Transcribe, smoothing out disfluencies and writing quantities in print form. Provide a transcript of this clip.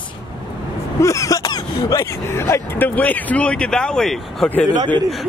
The way you look it that way. Okay, this dude.